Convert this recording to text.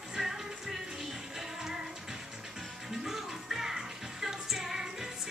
Thrown through the air. Move back, don't stand and